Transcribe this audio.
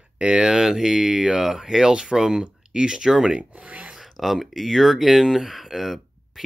And he hails from East Germany. Jürgen P.